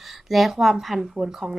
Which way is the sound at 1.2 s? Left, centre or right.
Centre.